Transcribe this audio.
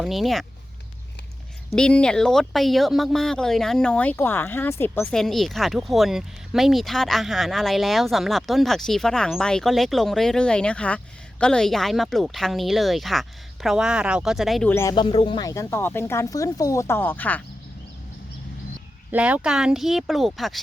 นี้เนี่ย ดินเนี่ยลดไปเยอะมากๆเลยนะ น้อยกว่า 50%อีกค่ะทุกคนไม่มีธาตุอาหารอะไรแล้วสำหรับต้นผักชีฝรั่งใบก็เล็กลงเรื่อยๆนะคะ ก็เลยย้ายมาปลูกทางนี้เลยค่ะ เพราะว่าเราก็จะได้ดูแลบำรุงใหม่กันต่อเป็นการฟื้นฟูต่อค่ะ แล้วการที่ปลูกผัก